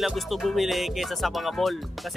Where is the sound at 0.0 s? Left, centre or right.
Centre.